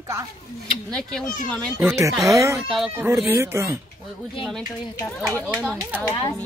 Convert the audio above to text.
No es que últimamente hoy hemos estado comiendo. Gordita. Últimamente hoy hemos estado comiendo.